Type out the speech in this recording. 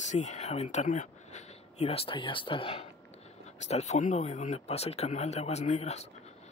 Sí, aventarme, ir hasta allá, hasta el fondo, güey, donde pasa el canal de Aguas Negras.